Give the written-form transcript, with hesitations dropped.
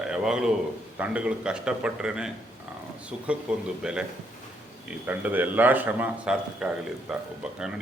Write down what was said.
ಯಾವಾಗಲೂ ತಂಡಗಳು ಕಷ್ಟಪಟ್ಟರೆ ಸುಖಕ್ಕೊಂದು ಬೆಲೆ. ಈ ತಂಡದ ಎಲ್ಲ ಶ್ರಮ ಸಾರ್ಥಕ ಆಗಲಿ ಅಂತ ಒಬ್ಬ ಕನ್ನಡ.